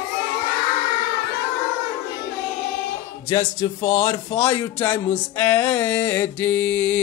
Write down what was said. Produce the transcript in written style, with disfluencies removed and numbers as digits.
Just for 5 times a day.